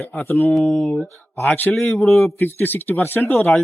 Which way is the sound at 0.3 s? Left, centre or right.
Left.